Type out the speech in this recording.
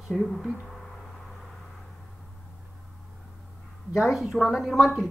शरीररूपी ज्यावेळेस ईश्वरानं निर्माण केली.